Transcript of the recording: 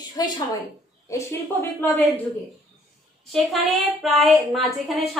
সেই সময় এই শিল্প বিপ্লবের যুগে সেখানে প্রায় যেখানে।